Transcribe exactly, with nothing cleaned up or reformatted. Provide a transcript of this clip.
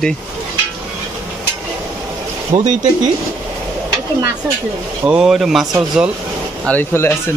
বৌদি, এটা কি? মাছের জল। ও, এটা মাছের জল। আর এইফালে আছে।